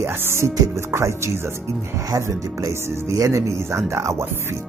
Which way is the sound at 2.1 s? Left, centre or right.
Right.